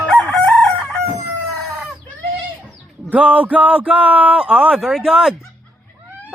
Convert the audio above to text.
Go, go, go! Oh, very good.